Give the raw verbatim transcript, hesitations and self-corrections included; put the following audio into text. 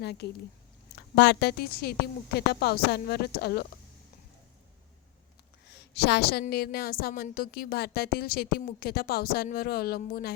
केली. भारतातील शेती मुख्यतः पावसावरच अल शासन निर्णय असा म्हणतो की भारतातील शेती मुख्यतः पावसावर अवलंबून आहे.